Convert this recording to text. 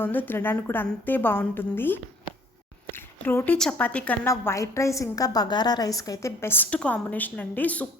ఉందో తినడానికి కూడా అంతే బాగుంటుంది. రోటీ చపాతీ కన్నా వైట్ రైస్ ఇంకా బగారా రైస్కి అయితే బెస్ట్ కాంబినేషన్ అండి.